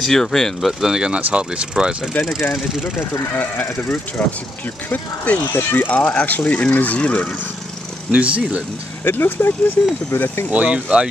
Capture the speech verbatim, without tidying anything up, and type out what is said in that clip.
European, but then again, that's hardly surprising. But then again, if you look at the, uh, at the rooftops, you, you could think that we are actually in New Zealand. New Zealand? It looks like New Zealand a bit, I think. Well, you, I,